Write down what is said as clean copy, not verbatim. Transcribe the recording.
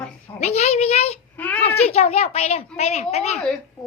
แม่ใหญ่ แม่ใหญ่ ฮอดคิวเจ้าแล้ว ไปเลย ไปแม่ ไปแม่ โอ้ย โอ